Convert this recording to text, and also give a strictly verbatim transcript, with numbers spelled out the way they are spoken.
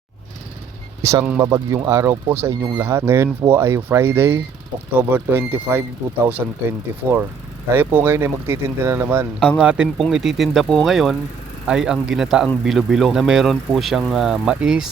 Isang mabagyong araw po sa inyong lahat. Ngayon po ay Friday, October twenty-five, two thousand twenty-four. Tayo po ngayon ay magtitinda na naman. Ang atin pong ititinda po ngayon ay ang ginataang bilo-bilo na meron po siyang uh, mais,